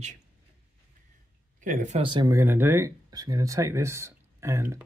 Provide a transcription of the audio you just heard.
Okay, the first thing we're going to do is we're going to take this and